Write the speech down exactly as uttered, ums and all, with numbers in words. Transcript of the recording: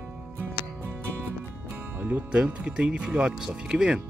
Olha o tanto que tem de filhote, pessoal. Fique vendo.